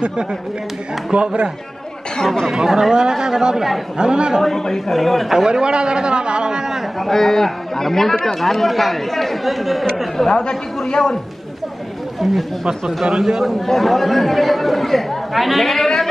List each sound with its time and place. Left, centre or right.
0.0 s speech: right
2.5 s a man's voice: centre
4.4 s a man's voice: centre
5.5 s a man's voice: right
7.0 s a man's voice: centre
12.2 s speech: centre
12.6 s a man's voice: centre
13.6 s speech: centre